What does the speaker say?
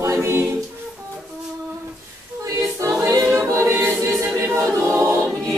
Аминь. Христовою любовью язвися, преподобне.